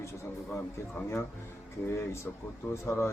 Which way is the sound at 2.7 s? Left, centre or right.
Left.